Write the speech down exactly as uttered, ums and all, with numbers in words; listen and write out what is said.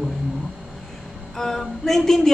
Buhay mo. Uh, naintindihan.